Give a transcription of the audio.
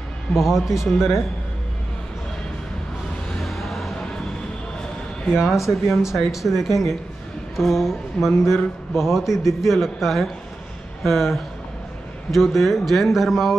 बहुत ही सुंदर है। यहाँ से भी हम साइड से देखेंगे तो मंदिर बहुत ही दिव्य लगता है। जो जैन।